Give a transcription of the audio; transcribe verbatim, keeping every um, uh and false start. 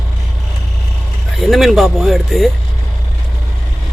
என்ன மீன் பார்ப்போம் எடுத்து.